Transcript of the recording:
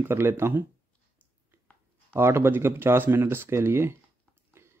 कर लेता हूँ 8:50 के लिए।